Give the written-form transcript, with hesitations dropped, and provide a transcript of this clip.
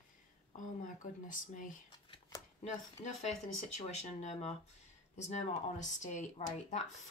Oh my goodness me. No, no faith in the situation and no more. There's no more honesty. Right, that.